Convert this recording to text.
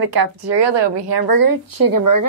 The cafeteria, there will be hamburger, chicken burger,